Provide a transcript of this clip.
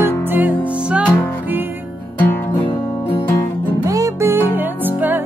Disappear. Maybe it's best.